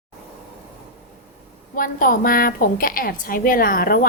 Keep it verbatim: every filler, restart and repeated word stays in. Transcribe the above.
วันต่อมาผมก็แอบใช้เวลาระหว่าง